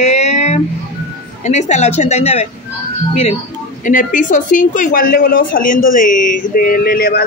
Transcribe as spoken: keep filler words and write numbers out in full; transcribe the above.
En esta, en la ochenta y nueve. Miren, en el piso cinco, igual luego, luego saliendo de, del elevador.